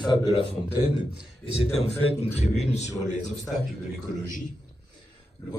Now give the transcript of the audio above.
Fables de La Fontaine, et c'était en fait une tribune sur les obstacles de l'écologie. Le